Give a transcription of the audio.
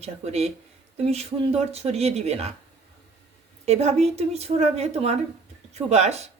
করে তুমি সুন্দর ছড়িয়ে দিবে না, এভাবেই তুমি ছড়াবে তোমার সুবাস।